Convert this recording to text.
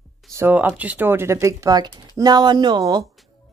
So I've just ordered a big bag. Now I know.